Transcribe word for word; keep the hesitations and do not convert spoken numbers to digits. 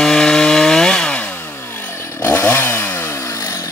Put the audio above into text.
(no speech)